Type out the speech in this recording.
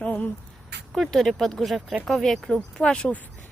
Kultury Podgórza w Krakowie, Klub Płaszów.